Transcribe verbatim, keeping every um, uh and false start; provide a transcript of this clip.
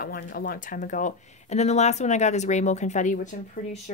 One a long time ago. And then the last one I got is Rainbow Confetti, which I'm pretty sure